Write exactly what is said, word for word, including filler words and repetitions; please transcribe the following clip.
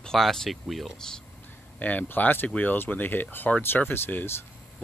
Plastic wheels. And plastic wheels, when they hit hard surfaces,